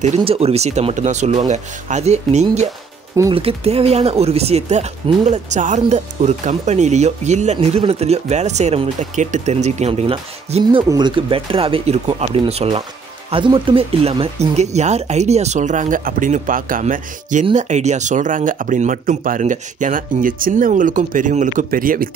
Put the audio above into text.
தெரிஞ்ச ஒரு விஷயத்தை மட்டும்தான் சொல்லுவாங்க. அதே நீங்கள் உங்களுக்கு தேவையான ஒரு விஷயத்தை உங்களை சார்ந்த ஒரு கம்பெனிலேயோ இல்லை நிறுவனத்துலேயோ வேலை செய்கிறவங்கள்ட்ட கேட்டு தெரிஞ்சுக்கிட்டீங்க அப்படின்னா இன்னும் உங்களுக்கு பெட்டராகவே இருக்கும் அப்படின்னு சொல்லலாம். அது மட்டுமே இல்லாமல் இங்கே யார் ஐடியா சொல்கிறாங்க அப்படின்னு பார்க்காம என்ன ஐடியா சொல்கிறாங்க அப்படின்னு மட்டும் பாருங்கள். ஏன்னா இங்கே சின்னவங்களுக்கும் பெரியவங்களுக்கும் பெரிய